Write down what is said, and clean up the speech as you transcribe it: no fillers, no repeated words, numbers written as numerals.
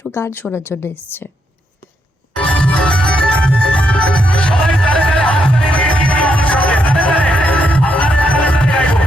গান শোনার জন্য এসছে। সবাই তালে তালে হাত তালি দিয়ে কিন্তু আমার সঙ্গে, তালে তালে, আপনারা তালে তালে গাইবো।